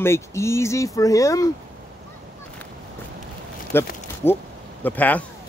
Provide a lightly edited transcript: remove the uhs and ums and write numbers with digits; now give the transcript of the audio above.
Make easy for him the path.